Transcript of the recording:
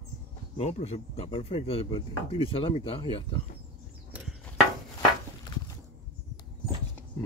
No, pero está perfecta. Se puede utilizar la mitad y ya está.